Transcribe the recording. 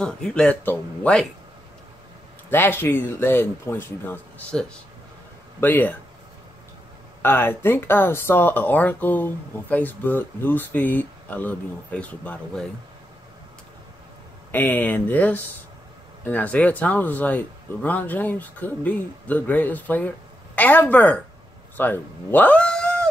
He led the way. Last year, he led in points, rebounds, and assists. But yeah, I think I saw an article on Facebook, newsfeed. I love being on Facebook, by the way. And Isiah Thomas was like, LeBron James could be the greatest player ever. It's like, what?